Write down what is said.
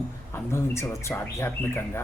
అనుభవించవచ్చు ఆధ్యాత్మికంగా.